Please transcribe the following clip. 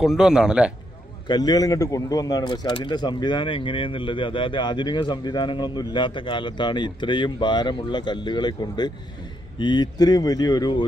കൊണ്ടുവന്നാണ് അല്ലേ? കല്ലുകൾ ഇങ്ങോട്ട് കൊണ്ടുവന്നാണ്. പക്ഷെ അതിന്റെ സംവിധാനം എങ്ങനെയെന്നുള്ളത്, അതായത് ആധുനിക സംവിധാനങ്ങളൊന്നും ഇല്ലാത്ത കാലത്താണ് ഇത്രയും ഭാരമുള്ള കല്ലുകളെ കൊണ്ട് ഈ ഇത്രയും വലിയൊരു